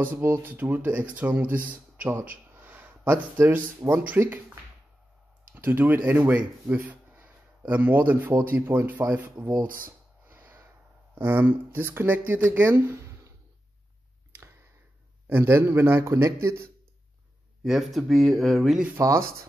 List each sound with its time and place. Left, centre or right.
0.0 s speech: right
2.0 s speech: right
5.5 s speech: right
10.2 s snort: right
11.1 s speech: right
12.9 s a sound: right
14.3 s a sound: right
15.2 s a man's voice: right
17.6 s speech: centre
18.9 s speech: right